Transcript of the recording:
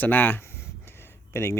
สณา เป็นอีก